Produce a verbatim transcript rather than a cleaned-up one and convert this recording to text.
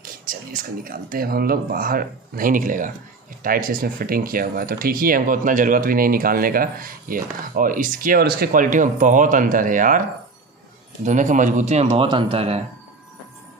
चलिए इसको निकालते हैं हम लोग, बाहर नहीं निकलेगा, टाइट से इसमें फिटिंग किया हुआ है तो ठीक ही है, हमको उतना ज़रूरत भी नहीं निकालने का ये। और इसके और इसके क्वालिटी में बहुत अंतर है यार, दोनों के मजबूती में बहुत अंतर है।